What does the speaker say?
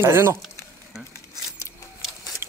来这弄。